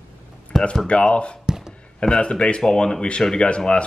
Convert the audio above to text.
That's for golf. And that's the baseball one that we showed you guys in the last